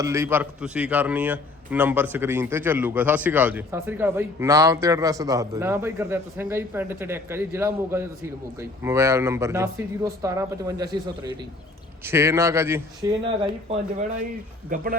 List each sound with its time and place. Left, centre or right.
0.0 s a man's voice: centre
14.7 s speech: right